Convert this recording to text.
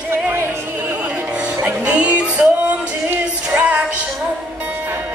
I need some distraction.